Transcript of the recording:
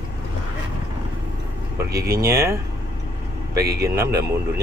Pergiginya gigi 6 dan mundurnya.